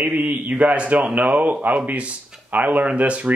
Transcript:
Maybe you guys don't know, I learned this